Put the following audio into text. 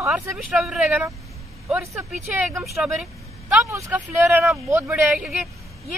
बाहर से भी स्ट्रॉबेरी रहेगा ना और इससे पीछे एकदम स्ट्रॉबेरी, तब उसका फ्लेवर है ना बहुत बढ़िया है, क्योंकि ये।